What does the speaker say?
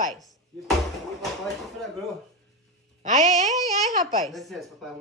E o papai te flagrou. Ai, ai, ai, ai, rapaz. Dá licença, papai.